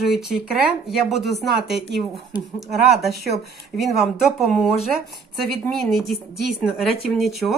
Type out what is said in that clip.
Крем, я буду знати і рада, що він вам допоможе. Це відмінний дійсно рятівничок.